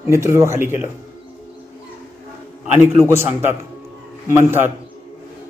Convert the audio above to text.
नेतृत्वाखाली केलं. अनेक लोक सांगतात, म्हणतात.